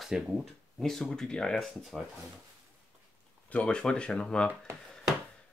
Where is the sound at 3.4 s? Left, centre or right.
Centre.